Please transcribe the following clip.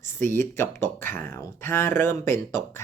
ซีดกับตกขาว ถ้าเริ่มเป็นตก